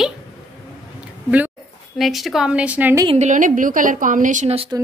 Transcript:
Blue next combination అండి. ఇందులోనే blue colour combination వస్తుంది.